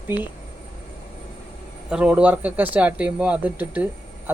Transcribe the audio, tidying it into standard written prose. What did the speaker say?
Road വർക്കൊക്കെ start ചെയ്യുമ്പോൾ അതിട്ടിട്ട്.